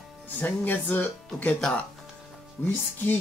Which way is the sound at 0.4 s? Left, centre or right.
Left.